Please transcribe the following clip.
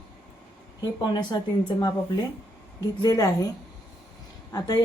हे 6.75 इंच माप आपले घेतलेले आहे. आता.